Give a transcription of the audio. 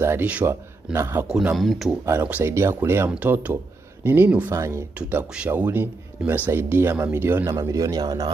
Zalishwa na hakuna mtu anakusaidia kulea mtoto, ni nini ufanye? Tutakushauri. Nimesaidia mamilioni na mamilioni ya wanawake.